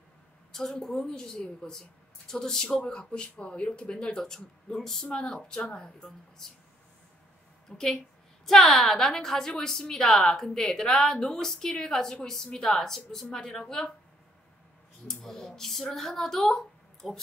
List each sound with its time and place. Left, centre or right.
0.5 s a woman's voice: centre
7.7 s a woman's voice: centre
15.0 s a woman's voice: centre